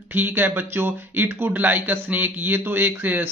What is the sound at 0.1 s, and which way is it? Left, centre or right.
Speech, right.